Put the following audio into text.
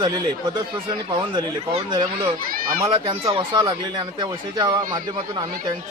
झालेले, पदस्पर्शाने पावन झालेले. पावन झाल्यामुळं आम्हाला त्यांचा वसा लागलेला आहे आणि त्या वशाच्या माध्यमातून आम्ही त्यांची.